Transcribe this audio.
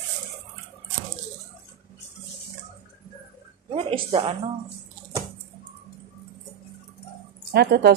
Where is the ano? Ah, 2000.